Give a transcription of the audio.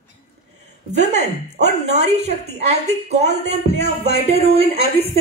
Women or Nari Shakti, as we call them, play a vital role in every sphere.